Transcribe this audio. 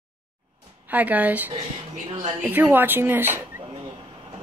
Hi guys, if you're watching this,